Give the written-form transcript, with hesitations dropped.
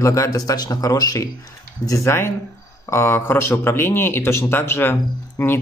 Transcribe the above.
Предлагает достаточно хороший дизайн, хорошее управление и точно так же не